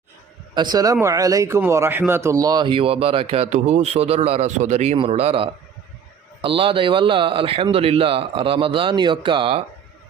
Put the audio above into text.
అస్సలాము అలైకుం వరహ్మతుల్లాహి వబరకాతుహు. సోదరులారా, సోదరీమణులారా, అల్లా దయవల్ల అల్హమ్దులిల్లా రమదాన్ యొక్క